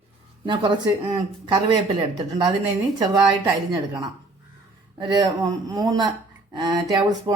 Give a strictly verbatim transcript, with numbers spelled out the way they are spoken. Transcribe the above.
ഞാൻ കുറച്ച് കറിവേപ്പില എടുത്തിട്ടുണ്ട്. അതിനെ ഇനി ചെറുതായിട്ട് അരിഞ്ഞെടുക്കണം. ഒരു മൂന്ന് ടേബിൾ സ്പൂൺ.